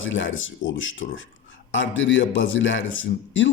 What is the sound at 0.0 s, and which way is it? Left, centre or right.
Speech, left.